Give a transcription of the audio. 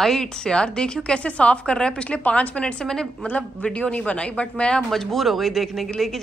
Lights यार देखियो कैसे साफ कर रहा है। पिछले 5 मिनट से मैंने मतलब वीडियो नहीं बनाई, बट मैं अब मजबूर हो गई देखने के लिए कि।